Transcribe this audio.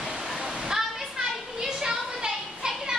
Miss Heidi, can you show them when they take it out?